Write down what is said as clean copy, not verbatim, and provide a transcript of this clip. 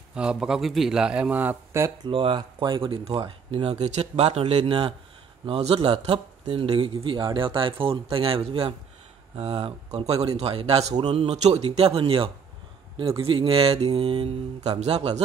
Báo cáo quý vị là em test loa quay qua điện thoại nên là cái chất bass nó lên nó rất là thấp, nên đề nghị quý vị đeo tai phone, tai nghe vào giúp em. Còn quay qua điện thoại đa số nó trội tiếng tép hơn nhiều, nên là quý vị nghe thì cảm giác là rất.